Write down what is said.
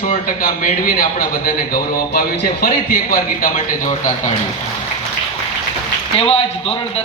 16% મેળવીને આપણા બધાને ગૌરવ અપાવ્યું છે. ફરીથી એકવાર ગીતા માટે જોરદાર તાળીઓ. એવા જ ધોરણ 10.